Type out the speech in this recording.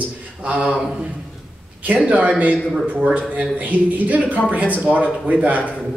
Ken Dye made the report, and he did a comprehensive audit way back in